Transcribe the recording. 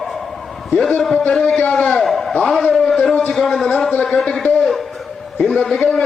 எதிர்ப்பு தெரிவிக்காத ஆதரவு தெரிவிச்சுக்கணும் இந்த நேரத்தில் கேட்டுக்கிட்டு இந்த நிகழ்வை.